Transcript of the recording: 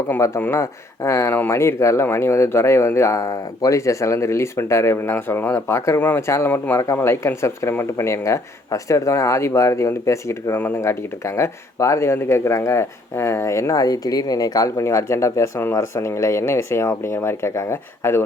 பக்கம் பார்த்தோம்னா நம்ம மணி இருக்கார்ல, மணி வந்து துரையை வந்து போலீஸ் ஸ்டேஷன்லேருந்து ரிலீஸ் பண்ணிட்டாரு அப்படின்னு தாங்க சொல்லணும். அதை பார்க்குறதுக்கு நம்ம சேனலை மட்டும் மறக்காமல் like and subscribe மட்டும் பண்ணிடுங்க. ஃபஸ்ட்டு எடுத்தோடனே ஆதி பாரதி வந்து பேசிக்கிட்டு இருக்கிற மாதிரி தான் காட்டிக்கிட்டு இருக்காங்க. பாரதி வந்து கேட்குறாங்க, என்ன ஆதி திடீர்னு என்னை கால் பண்ணி அர்ஜென்ட்டாக பேசணும்னு வர சொன்னீங்களே, என்ன விஷயம் அப்படிங்கிற மாதிரி கேட்காங்க. அது.